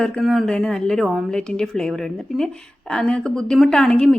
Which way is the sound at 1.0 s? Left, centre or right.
Centre.